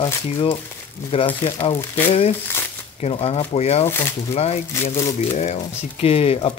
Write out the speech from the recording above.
Ha sido gracias a ustedes que nos han apoyado con sus likes, viendo los videos. Así que a